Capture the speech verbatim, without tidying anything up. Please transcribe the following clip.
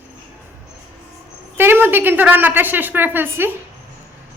এর মধ্যে কিন্তু রান্নাটা শেষ করে ফেলছি।